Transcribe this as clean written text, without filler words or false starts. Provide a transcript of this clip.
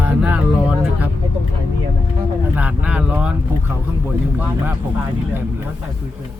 หน้าร้อนนะครับ ขนาดหน้าร้อนภูเขาข้างบนยังมีหิมะปกคลุมเต็มเลย